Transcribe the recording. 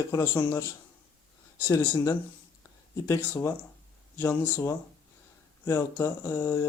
Dekorasyonlar serisinden ipek sıva, canlı sıva veyahut da